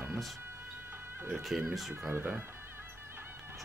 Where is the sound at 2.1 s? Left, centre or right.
Right.